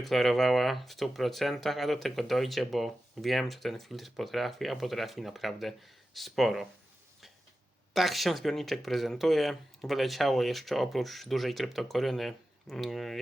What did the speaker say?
Wyklarowała w 100%, a do tego dojdzie, bo wiem, co ten filtr potrafi, a potrafi naprawdę sporo. Tak się zbiorniczek prezentuje. Wyleciało jeszcze oprócz dużej kryptokoryny.